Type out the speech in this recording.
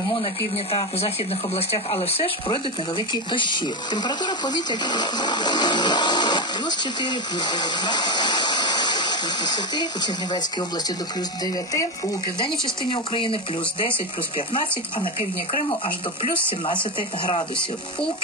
На півдні та в західних областях, але все ж пройдуть невеликі дощі. Температура повітря плюс 4, плюс 9 градусів. Плюс 10, у Чернівецькій області до плюс 9, у південній частині України плюс 10, плюс 15, а на півдні Криму аж до плюс 17 градусів. У